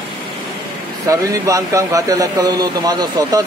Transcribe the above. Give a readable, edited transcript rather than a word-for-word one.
सार्वजनिक बांधकाम खात्याला कळवलं होतं. माझा स्वतःच.